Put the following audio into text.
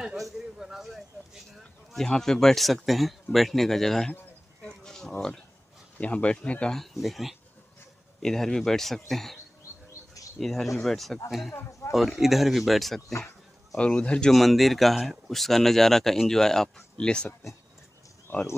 यहाँ पे बैठ सकते हैं, बैठने का जगह है। और यहाँ बैठने का है, देखें इधर भी बैठ सकते हैं, इधर भी बैठ सकते हैं और इधर भी बैठ सकते हैं। और उधर जो मंदिर का है उसका नज़ारा का एंजॉय आप ले सकते हैं। और।